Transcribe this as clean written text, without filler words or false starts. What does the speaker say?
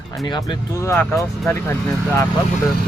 आणि आपले तूर 11 वाजता झाली खाली, नाही तर 11 कुठं?